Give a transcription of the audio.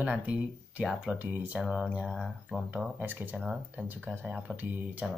Nanti diupload di channelnya Plonto SG Channel dan juga saya upload di channel.